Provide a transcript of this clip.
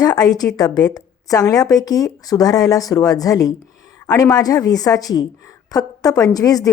आईची तब्येत चांगल्यापैकी सुधारायला सुरुवात झाली आणि माझ्या व्हिसाची फक्त 25.